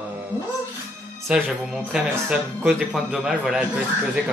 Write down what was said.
Ça, je vais vous montrer, même si ça me cause des points de dommage, voilà, elle peut exploser comme